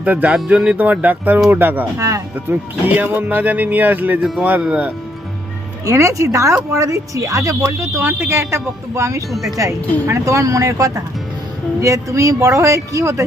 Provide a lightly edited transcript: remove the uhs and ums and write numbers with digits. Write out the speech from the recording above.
তা যার জন্যই তোমার ডাক্তারবাবু ডাকা। হ্যাঁ। তা তুমি কি এমন না জানি নিয়ে আসলে যে তোমার এনেছি, দাঁড়াও পরে দিচ্ছি। আচ্ছা বল্টু, তোমার থেকে একটা বক্তব্য আমি শুনতে চাই, মানে তোমার মনের কথা, যে তুমি বড় হয়ে কি হতে।